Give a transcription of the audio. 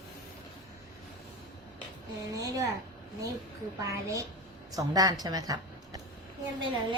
อันนี้ด้วย นี่คือปลาเล็ก สองด้านใช่ไหมครับ เนี่ยเป็นแบบนี้